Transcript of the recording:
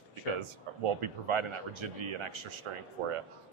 Because we'll be providing that rigidity and extra strength for you.